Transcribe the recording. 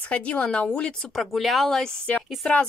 Сходила на улицу, прогулялась и сразу